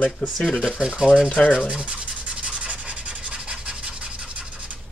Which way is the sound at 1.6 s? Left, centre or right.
Right.